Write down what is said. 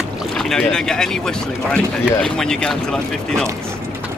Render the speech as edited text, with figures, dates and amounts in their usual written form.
You know, you don't get any whistling or anything, even when you get up to like 50 knots.